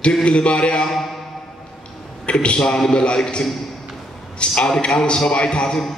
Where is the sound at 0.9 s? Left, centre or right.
Centre.